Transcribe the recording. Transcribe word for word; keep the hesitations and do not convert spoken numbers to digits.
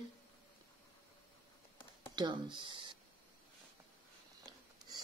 terms.